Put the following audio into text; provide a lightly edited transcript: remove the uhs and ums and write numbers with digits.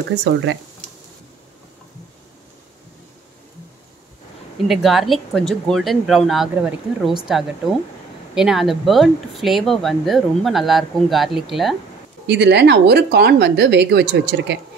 சொல்கிறேன். இந்த கார்லிக் கொஞ்சம் கோல்டன் ப்ரௌன் ஆகுற வரைக்கும் ரோஸ்ட் ஆகட்டும். ஏன்னா அந்த பேர்ன்ட் ஃப்ளேவர் வந்து ரொம்ப நல்லாயிருக்கும் கார்லிக்கில். இதில் நான் ஒரு கார்ன் வந்து வேக வச்சு வச்சுருக்கேன்.